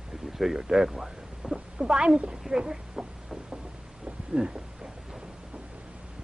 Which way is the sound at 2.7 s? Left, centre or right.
Centre.